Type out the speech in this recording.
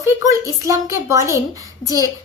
রফিকুল ইসলামকে বলেন যে